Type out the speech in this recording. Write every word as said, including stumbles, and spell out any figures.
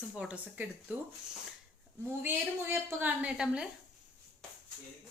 ഫോട്ടോസൊക്കെ എടുത്തു. മൂവി, ഏത് മൂവി എപ്പോൾ കാണുന്നേട്ടാ നമ്മള്?